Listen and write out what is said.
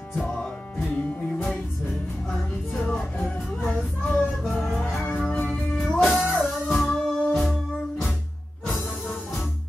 Dark paint, we waited until it was over and we were alone.